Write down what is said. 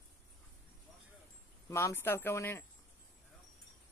Mom's stuff going in it?